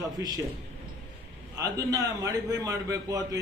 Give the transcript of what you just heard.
Official. ಅದನ್ನ modify ಮಾಡಬೇಕು ಅಥವಾ.